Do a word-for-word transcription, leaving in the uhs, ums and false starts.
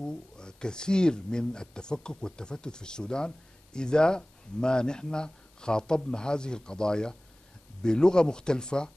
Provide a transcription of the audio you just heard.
كثير من التفكك والتفتت في السودان إذا ما نحن خاطبنا هذه القضايا بلغة مختلفة.